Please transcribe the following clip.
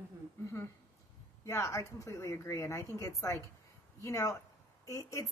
Mm-hmm. Yeah, I completely agree. And I think it's like, you know, it's